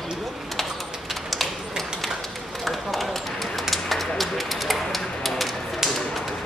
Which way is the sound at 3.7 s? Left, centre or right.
Centre.